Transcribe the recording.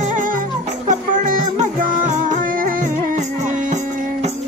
कपड़े मंगाए।